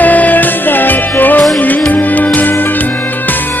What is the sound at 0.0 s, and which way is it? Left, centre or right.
Music, left.